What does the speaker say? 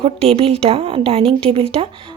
টেবিলটা, ডাইনিং টেবিলটা।